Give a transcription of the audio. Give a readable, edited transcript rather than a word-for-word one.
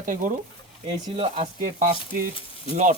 গরু। এই ছিল আজকে 5টি লট।